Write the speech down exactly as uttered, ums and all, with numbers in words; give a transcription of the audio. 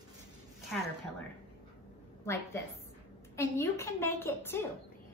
Caterpillar, like this. And you can make it too.